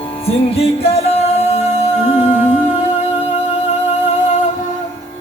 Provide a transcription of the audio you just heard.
Sindhi Kala.